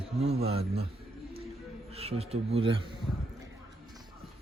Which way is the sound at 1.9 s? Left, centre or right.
Right.